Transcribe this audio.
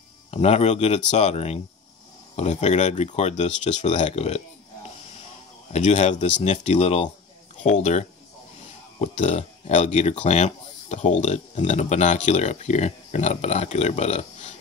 I'm not real good at soldering, but I figured I'd record this just for the heck of it. I do have this nifty little holder with the alligator clamp to hold it, and then a binocular up here. Or not a binocular, but a